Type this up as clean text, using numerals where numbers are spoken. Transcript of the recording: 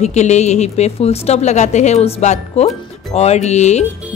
के लिए यहीं पे फुल स्टॉप लगाते हैं उस बात को। और ये।